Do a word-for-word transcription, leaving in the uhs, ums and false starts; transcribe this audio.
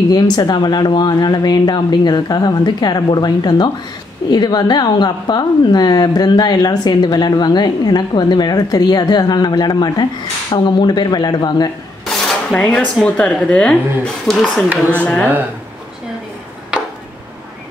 கேம்ஸை தான் விளாடுவான், அதனால் வேண்டாம் அப்படிங்கிறதுக்காக வந்து கேரம் போர்டு வாங்கிட்டு வந்தோம். இது வந்து அவங்க அப்பா பிருந்தா எல்லோரும் சேர்ந்து விளாடுவாங்க. எனக்கு வந்து விளையாட தெரியாது, அதனால் நான் விளையாட மாட்டேன். அவங்க மூணு பேர் விளையாடுவாங்க. பயங்கர ஸ்மூத்தாக இருக்குது புதுசுன்றதுனால.